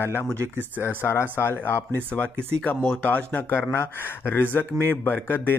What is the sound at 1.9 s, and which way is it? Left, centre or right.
Speech, centre.